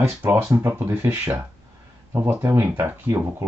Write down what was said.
Mais próximo para poder fechar. Então vou até aumentar aqui, eu vou colocar.